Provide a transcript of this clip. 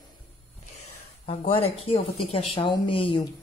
Agora, aqui, eu vou ter que achar o meio.